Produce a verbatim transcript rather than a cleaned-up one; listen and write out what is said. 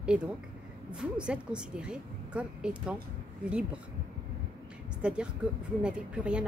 Et donc, vous êtes considéré comme étant libre. C'est-à-dire que vous n'avez plus rien.